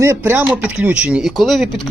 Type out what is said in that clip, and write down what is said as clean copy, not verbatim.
Вони прямо підключені. І коли ви підключені,